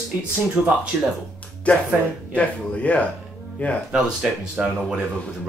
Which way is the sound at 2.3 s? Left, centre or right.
Left.